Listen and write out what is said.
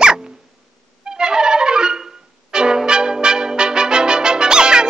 (no speech)